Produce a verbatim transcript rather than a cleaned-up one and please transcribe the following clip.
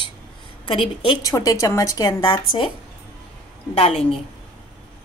करीब एक छोटे चम्मच के अंदाज से डालेंगे।